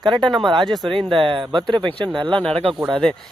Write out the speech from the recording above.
கரெக்டாக நம்ம ராஜேஸ்வரி இந்த பர்த்டே ஃபங்க்ஷன் நல்லா நடக்கக்கூடாது,